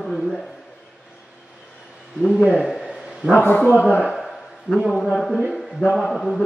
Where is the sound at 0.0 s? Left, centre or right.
Centre.